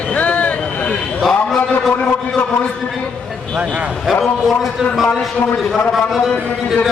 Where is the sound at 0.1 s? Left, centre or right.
Left.